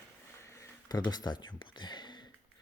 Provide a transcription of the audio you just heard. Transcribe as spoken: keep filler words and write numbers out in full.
Предостатньо буде.